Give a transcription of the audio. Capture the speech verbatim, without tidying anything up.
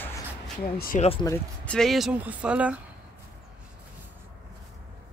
Ja, een giraf maar de twee is omgevallen.